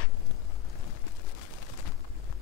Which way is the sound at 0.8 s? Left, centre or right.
Left.